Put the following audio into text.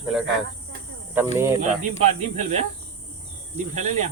ছেলেটা আছে, এটা মেয়েটা। ডিম ফেলবে, ডিম ফেলেনি।